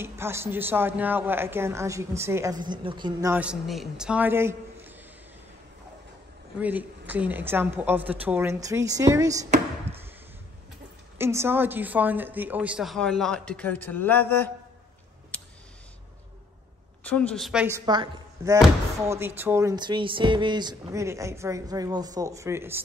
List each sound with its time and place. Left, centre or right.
0.0 s speech: centre
6.6 s speech: centre
11.1 s a woman's voice: centre
17.0 s speech: centre